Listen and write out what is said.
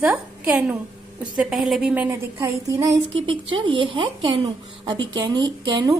The canoe. उससे पहले भी मैंने दिखाई थी ना इसकी पिक्चर, ये है कैनू। अभी कैनू।